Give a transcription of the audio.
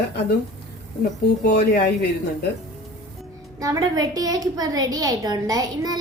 അതും പൂ പോലെയായി വരുന്നുണ്ട്. നമ്മുടെ വെട്ടുകേക്ക് ഇപ്പൊ റെഡി ആയിട്ടുണ്ട്. ഇന്ന്.